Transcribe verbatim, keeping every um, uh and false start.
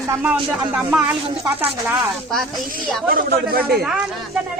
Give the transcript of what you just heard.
அந்த அம்மா வந்து அந்த அம்மா ஆள் வந்து பார்த்தாங்களா? இல்லையா? ஓட்டு போட்டதாலதான் இந்த நிலை.